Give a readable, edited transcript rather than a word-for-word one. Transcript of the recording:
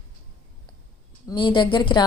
మీ దగ్గరికి.